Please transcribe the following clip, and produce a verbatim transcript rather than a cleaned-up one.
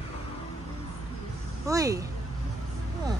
Uy. Hmm.